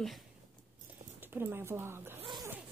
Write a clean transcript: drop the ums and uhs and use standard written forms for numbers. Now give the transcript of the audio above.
To put in my vlog.